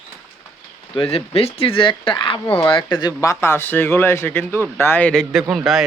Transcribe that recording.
তো এই যে বৃষ্টির যে একটা আবহাওয়া, একটা যে বাতাস, সেগুলো এসে কিন্তু ডাইরেক্ট দেখুন।